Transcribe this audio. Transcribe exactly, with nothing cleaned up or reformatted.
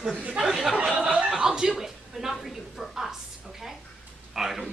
I'll do it, but not for you, for us, okay? I don't